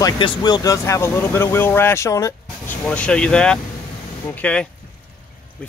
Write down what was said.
Like this wheel does have a little bit of wheel rash on it. Just want to show you that. Okay. We